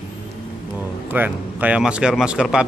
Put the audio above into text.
Oh, keren. Kayak masker-masker PUBG.